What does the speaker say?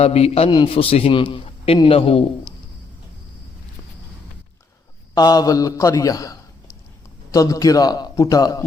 B ಅನ್ಫುಸಿಹಿಂ ಇನ್ನಹು ಆವಲ್ ಕರ್ಯಹ್. ತದ್ಕಿರಾ ಪುಟ.